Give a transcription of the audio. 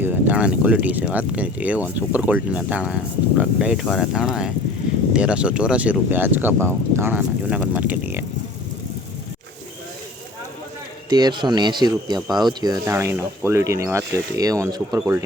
ધાણાની quality છે વાત કરીએ તો A1 super ક્વોલિટીના ધાણા, થોડાક ડાયટવાળા ધાણા છે. 1384 રૂપિયા આજકા ભાવ ધાણાના જુનાગઢ માર્કેટિંગ. 1380 રૂપિયા ભાવ થયો ધાણીનો. ક્વોલિટીની વાત કરીએ તો A1 super quality.